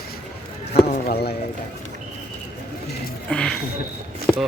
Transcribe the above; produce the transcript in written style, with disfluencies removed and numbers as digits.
আমার ভালো লাগে এটা। তো।